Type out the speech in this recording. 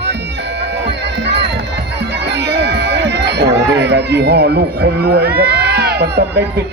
โอ้นี่ละยี่ห้อลูกคนรวยครับ มันต้องได้ปิด